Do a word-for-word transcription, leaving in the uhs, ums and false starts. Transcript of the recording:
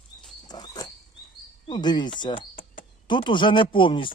Так. Ну, дивіться. Тут уже не повністю.